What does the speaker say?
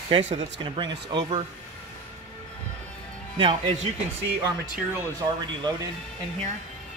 Okay, so that's going to bring us over. Now, as you can see, our material is already loaded in here.